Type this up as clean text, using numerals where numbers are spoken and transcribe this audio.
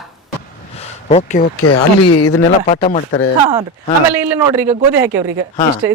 Okay okay, ಅಲ್ಲಿ ಇದನ್ನೆಲ್ಲ ಪಾಠ ಮಾಡ್ತಾರೆ. ಹಾ ರೀ. ಆಮೇಲೆ ಇಲ್ಲಿ ನೋಡ್ರಿ, ಈಗ ಗೋಧಿ ಹಾಕ್ಯಾವ್ರಿ ಈಗ ಇಷ್ಟ.